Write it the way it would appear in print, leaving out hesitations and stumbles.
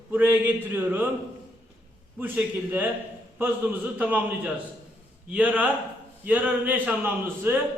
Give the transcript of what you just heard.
Buraya getiriyorum. Bu şekilde puzzle'ımızı tamamlayacağız. Yarar, yararın eş anlamlısı.